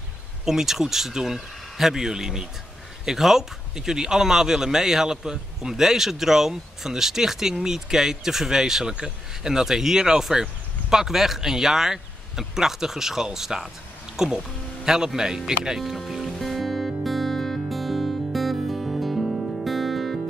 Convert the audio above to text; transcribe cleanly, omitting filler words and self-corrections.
Om iets goeds te doen, hebben jullie niet. Ik hoop dat jullie allemaal willen meehelpen om deze droom van de stichting Meet Kate te verwezenlijken. En dat er hier over pakweg een jaar een prachtige school staat. Kom op, help mee, ik reken op jullie.